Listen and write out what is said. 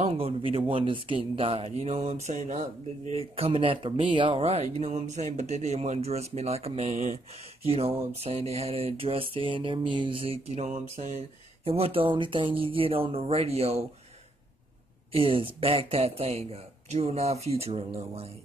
I'm going to be the one that's getting died, you know what I'm saying? They're coming after me, all right, you know what I'm saying? But they didn't want to dress me like a man, you know what I'm saying? They had to address it in their music, you know what I'm saying? And what the only thing you get on the radio is back that thing up. Juvenile Future and Lil Wayne.